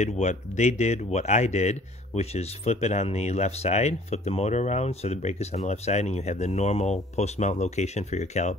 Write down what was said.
They did what I did, which is flip it on the left side, flip the motor around so the brake is on the left side, and you have the normal post mount location for your caliper.